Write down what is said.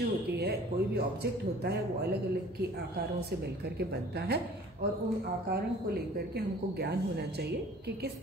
होती है, कोई भी ऑब्जेक्ट होता है, वो अलग अलग के आकारों से मिलकर के बनता है और उन आकारों को लेकर के हमको ज्ञान होना चाहिए कि किस।